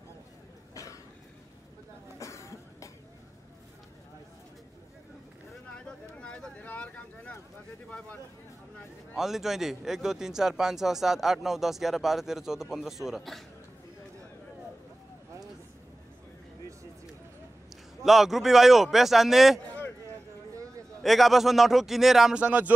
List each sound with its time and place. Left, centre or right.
2.1 s cough: left
5.9 s a sound: centre
9.1 s a man's voice: centre
18.0 s a man's voice: centre
19.6 s a sound: centre
21.0 s a man's voice: centre
22.4 s speech: centre